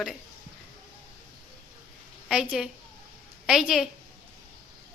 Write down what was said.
এই যে, এই যে।